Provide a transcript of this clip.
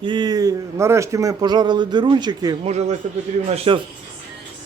І нарешті ми пожарили дерунчики. Може, Леся Петрівна зараз.